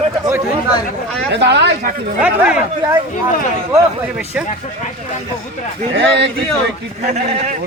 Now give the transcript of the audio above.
দাঁড়াই।